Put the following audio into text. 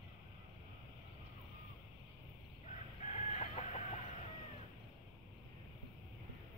(no speech)